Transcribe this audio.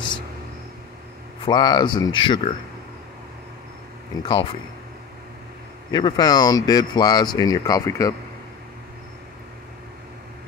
Flies and sugar and coffee. You ever found dead flies in your coffee cup?